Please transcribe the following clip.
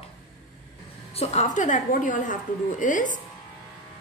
So after that, what you all have to do is